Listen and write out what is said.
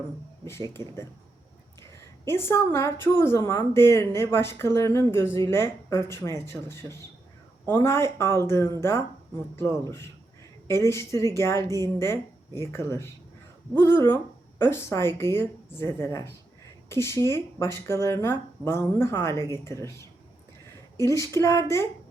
Bir şekilde. İnsanlar çoğu zaman değerini başkalarının gözüyle ölçmeye çalışır. Onay aldığında mutlu olur. Eleştiri geldiğinde yıkılır. Bu durum öz saygıyı zedeler. Kişiyi başkalarına bağımlı hale getirir. İlişkilerde